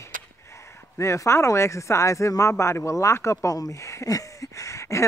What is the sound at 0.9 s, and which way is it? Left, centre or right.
Speech, left.